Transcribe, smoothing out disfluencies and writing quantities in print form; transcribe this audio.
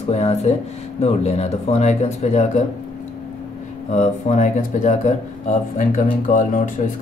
को यहाँ से ढूंढ लेना। तो फ़ोन आइकन्स पे जाकर आप incoming call note show.